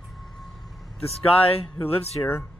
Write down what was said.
This guy who lives here